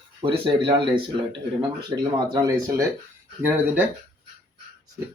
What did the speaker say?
ഒരു സൈഡിലാണ് ലേസ് ഉള്ളത് കേട്ടോ. ഒരെണ്ണം സൈഡിൽ മാത്രമാണ് ലേസ് ഉള്ളത്. ഇങ്ങനെയാണ് ഇതിന്റെ.